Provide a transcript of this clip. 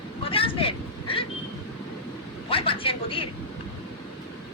কবে আসবেন? হ্যাঁ, ভয় পাচ্ছেন বদির?